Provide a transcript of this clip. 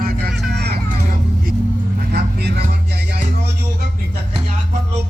กาชาติ นะครับ มีรางวัลใหญ่ๆรออยู่ครับนี่จักรยานพัดลม